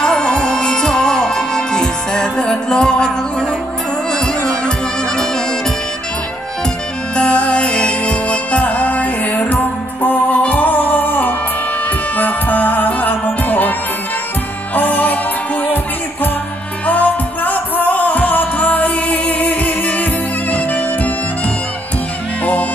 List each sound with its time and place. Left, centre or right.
0.0 s music: centre
7.2 s music: centre; by 13.7 s left
14.8 s music: left
16.8 s music: left